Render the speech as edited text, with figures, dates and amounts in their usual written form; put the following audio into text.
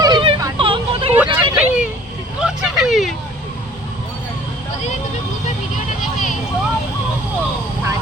कुछ भी। তুমি গ্রুপে ভিডিওটা দেবে।